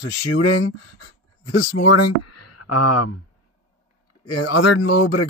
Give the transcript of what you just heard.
To shooting this morning. Other than a little bit of